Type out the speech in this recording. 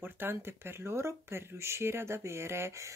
Importante per loro per riuscire ad avere.